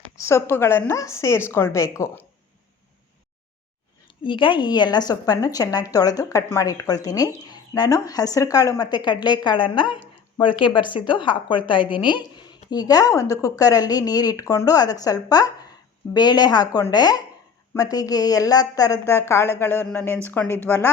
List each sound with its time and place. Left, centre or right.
0.2 s a woman's voice: centre
4.2 s a woman's voice: left